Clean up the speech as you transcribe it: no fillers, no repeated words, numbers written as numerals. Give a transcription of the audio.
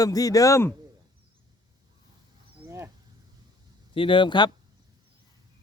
มที่เดิม ที่เดิมครับ